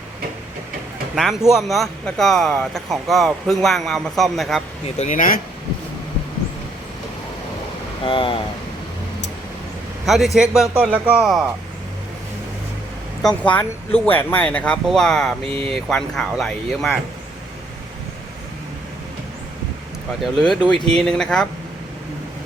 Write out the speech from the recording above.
น้ำท่วมเนาะแล้วก็เจ้าของก็เพิ่งว่างมาเอามาซ่อมนะครับ นี่ตัวนี้นะ เท่าที่เช็คเบื้องต้นแล้วก็ ต้องคว้านลูกแหวนใหม่นะครับ เพราะว่ามีควันขาวไหลเยอะมาก ก็เดี๋ยวรื้อดูอีกทีนึงนะครับ